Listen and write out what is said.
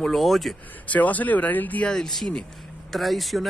Lo oye, se va a celebrar el Día del Cine. Tradicional.